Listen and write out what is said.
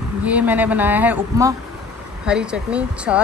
ये मैंने बनाया है उपमा, हरी चटनी, छाछ।